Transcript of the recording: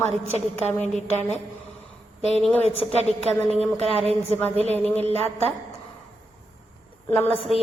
മറിച്ചടിക്കാൻ വേണ്ടിയിട്ടാണ്. ലൈനിങ് വെച്ചിട്ട് അടിക്കുകയെന്നുണ്ടെങ്കിൽ നമുക്ക് അര ഇഞ്ച് മതി. ലൈനിങ് ഇല്ലാത്ത നമ്മൾ സ്ലീവ്.